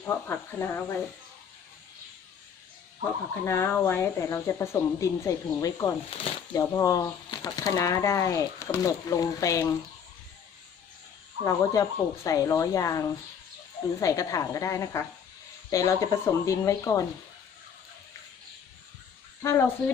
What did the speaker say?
เพาะผักคะน้าไว้ เพาะผักคะน้าเอาไว้ แต่เราจะผสมดินใส่ถุงไว้ก่อน เดี๋ยวพอผักคะน้าได้กำหนดลงแปลง เราก็จะปลูกใส่ล้อยาง หรือใส่กระถางก็ได้นะคะ แต่เราจะผสมดินไว้ก่อน ถ้าเราซื้อ